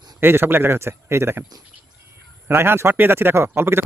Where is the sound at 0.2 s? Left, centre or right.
Right.